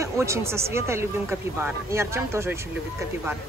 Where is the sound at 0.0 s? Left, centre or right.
Centre.